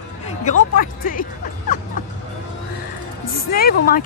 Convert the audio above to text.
Gros party! Disney, vous manquez.